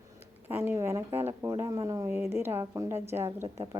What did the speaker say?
కానీ వెనకాల కూడా మనం ఏది రాకుండా జాగ్రత్త.